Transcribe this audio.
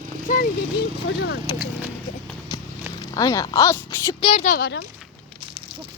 Bir tane dediğin kocaman kocaman bir de. Aynen, az küçükler de var ama. Çok.